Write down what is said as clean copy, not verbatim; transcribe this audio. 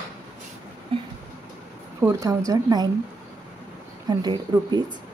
₹4900.